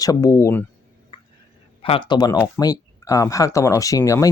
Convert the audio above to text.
ชบูรณ์ ภาคตะวันออกไม่ภาคตะวันออกเฉียงเหนือไม่